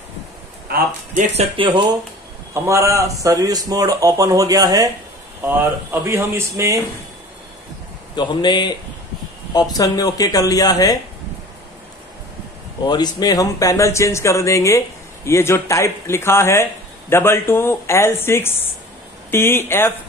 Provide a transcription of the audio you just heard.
आप देख सकते हो हमारा service mode open हो गया है। और अभी हम इसमें तो हमने ऑप्शन में ओके कर लिया है और इसमें हम पैनल चेंज कर देंगे। ये जो टाइप लिखा है 22L6TF।